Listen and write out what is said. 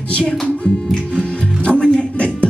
Чем? Но мне это